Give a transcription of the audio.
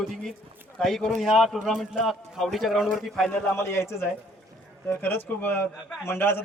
होती की काही करून ह्या टुर्नामेंटला खावडीच्या ग्राउंडवरती फायनलला आम्हाला यायचंच आहे. तर खरंच खूप मंडळाचा.